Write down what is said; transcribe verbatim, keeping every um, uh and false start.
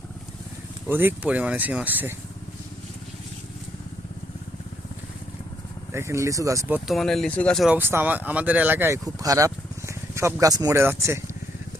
অধিক পরিমাণে সিম আসছে। দেখেন লিচু গাছ, বর্তমানে লিচু গাছের অবস্থা আমাদের এলাকায় খুব খারাপ, সব গাছ মরে যাচ্ছে।